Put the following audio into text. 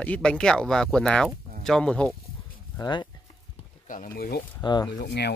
Ít bánh kẹo và quần áo cho một hộ. Đấy. Tất cả là 10 hộ. 10 hộ nghèo.